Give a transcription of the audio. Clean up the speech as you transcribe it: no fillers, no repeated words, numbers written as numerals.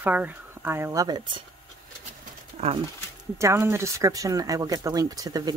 Far, I love it. Down in the description, I will get the link to the video.